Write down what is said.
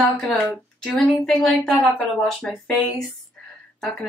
Not gonna do anything like that. Not gonna wash my face. Not gonna